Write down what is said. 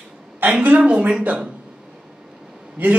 angular momentum, ये जो